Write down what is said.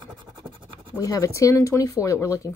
We have a 10 and 24 that we're looking